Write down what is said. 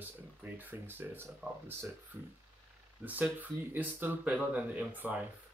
And great things there's about the Z3. The Z3 is still better than the M5.